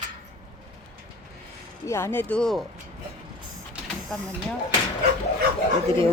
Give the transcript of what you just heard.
이 안에도 잠깐만요. 애들이.